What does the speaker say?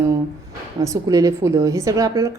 सुकलेले फुलं हे सगळं आपल्याला.